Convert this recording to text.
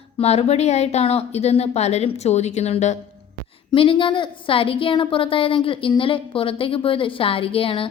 മറുപടിയായിട്ടാണോ ഇതെന്ന് പലരും ചോദിക്കുന്നുണ്ട്. മിനിഞ്ഞാന്ന് സരികയാണ് പുറത്തായതെങ്കിൽ ഇന്നലെ പുറത്തേക്ക് പോയത് ശാരികയാണ്.